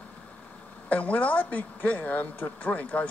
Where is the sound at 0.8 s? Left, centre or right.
Left.